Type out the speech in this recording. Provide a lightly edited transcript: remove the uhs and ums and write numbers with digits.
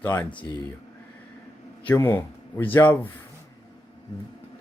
Станцією. Чому? Узяв.